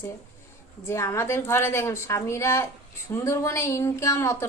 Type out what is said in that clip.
যে আমাদের ঘরে দেখেন স্বামীরা সুন্দরবনে ইনকাম অত।